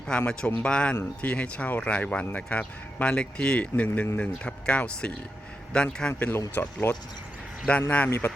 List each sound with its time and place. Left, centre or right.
0.2 s speech: centre
6.6 s speech: left
7.7 s speech: centre